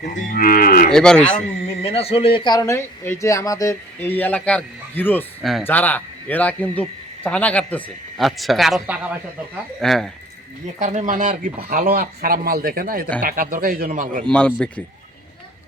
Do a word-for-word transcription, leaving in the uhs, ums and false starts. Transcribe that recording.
কিন্তু এবার হয়েছে। কারণ মেনাস হলো এ কারণে, এই যে আমাদের এই এলাকার গিরস হ্যাঁ। যারা, এরা কিন্তু চায়না কাটতেছে। আচ্ছা। কারো টাকা পয়সার দরকার, হ্যাঁ, এ কারণে মানে আর কি ভালো আর খারাপ মাল দেখে না, এটা টাকার দরকার, এই জন্য মাল মাল বিক্রি।